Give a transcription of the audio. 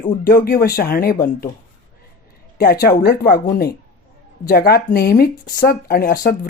उद्योगी व शहाणे बनतो. त्याच्या उलट वागू नये. जगात नेहमीच सत आणि असत.